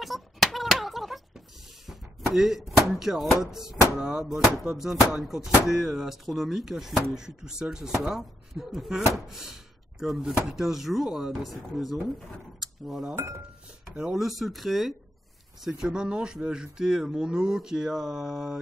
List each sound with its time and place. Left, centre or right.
0.0 s a sound: centre
3.9 s speech: centre
13.1 s speech: right
13.9 s speech: centre
14.2 s speech: centre